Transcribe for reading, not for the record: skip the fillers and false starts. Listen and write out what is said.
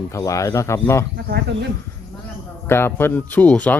ถวายนะครับเนาะ มาถวายต้นเงิน กาเพิ่นชูสอง